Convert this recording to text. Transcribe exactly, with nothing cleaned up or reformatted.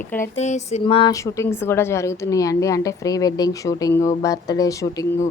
ఇక్కడైతే cinema shootings కూడా జరుగుతున్నాయండి. అంటే pre wedding shooting, birthday shooting.